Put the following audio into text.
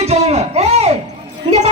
சொல்லுங்க. ஏய், இங்க.